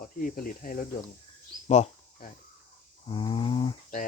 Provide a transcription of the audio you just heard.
ที่ผลิตให้รถยนต์ บอ ใช่ อ๋อ แต่